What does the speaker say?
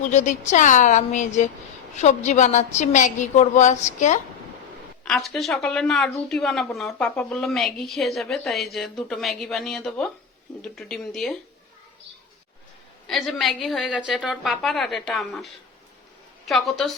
পুজো দিচ্ছে, আর আমি এই যে সবজি বানাচ্ছি, ম্যাগি করব আজকে। আজকে সকালে না আর রুটি বানাবো না, ওর পাপা বললো ম্যাগি খেয়ে যাবে, তাই এই যে দুটো ম্যাগি বানিয়ে দেবো, দুটো ডিম দিয়ে। এই যে ম্যাগি হয়ে গেছে, এটা ওর পাপার আর এটা আমার। চকো তো।